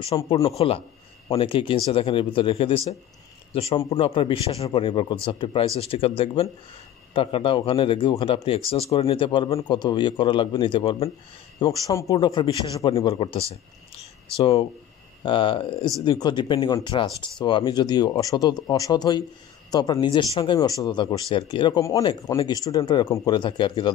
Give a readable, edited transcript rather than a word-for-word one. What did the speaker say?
সম্পূর্ণ খোলা, অনেকেই কিনছে, দেখেন এর ভিতরে রেখে দিছে, যে সম্পূর্ণ আপনার বিশ্বাসের উপর নির্ভর করতেছে। আপনি প্রাইস স্টিকার দেখবেন, টাকাটা ওখানে রেখে ওখানে আপনি এক্সচেঞ্জ করে নিতে পারবেন, কত ইয়ে করা লাগবে নিতে পারবেন, এবং সম্পূর্ণ আপনার বিশ্বাসের উপর নির্ভর করতেছে। So it's depending on trust. So আমি যদি অসৎ হই তো আপনার নিজের সঙ্গে আমি অসততা করছি আর কি। এরকম অনেক অনেক স্টুডেন্টরা এরকম করে থাকে আর কি।